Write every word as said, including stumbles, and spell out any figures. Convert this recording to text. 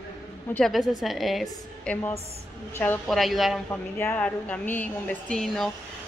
Muchas veces es, hemos luchado por ayudar a un familiar, un amigo, un vecino.